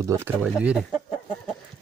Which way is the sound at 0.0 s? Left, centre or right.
Centre.